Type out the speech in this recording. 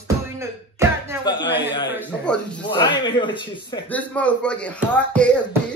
School, you know, goddamn what you not have pressure. I thought you just I ain't even hear what you said. This motherfucking hot ass bitch.